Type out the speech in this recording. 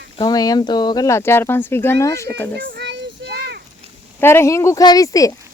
ઘઉં એમ તો કેટલા, 4-5 વીઘાના હશે કદાચ. તારે હિંગુ ખાવી છે?